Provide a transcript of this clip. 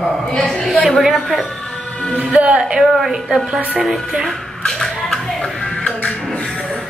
Okay, we're gonna put the arrow right, the plus sign right there.